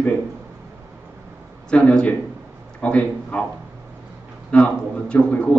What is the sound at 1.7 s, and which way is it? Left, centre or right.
A man's voice, centre.